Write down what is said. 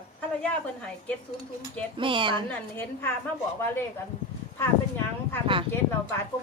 ภรรยาเพิ่นให้7007 แม่น ฝันนั่นเห็นพระมาบอกว่าเลขอันพระเป็นหยังพระเป็นเจ็ดเราบาทก็